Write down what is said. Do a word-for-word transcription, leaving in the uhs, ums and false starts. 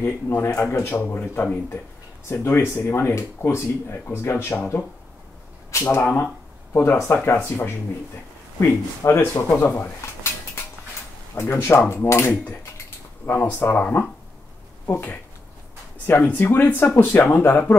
Che non è agganciato correttamente. Se dovesse rimanere così, ecco, sganciato, la lama potrà staccarsi facilmente. Quindi adesso cosa fare? Agganciamo nuovamente la nostra lama. Ok, siamo in sicurezza, possiamo andare a provare.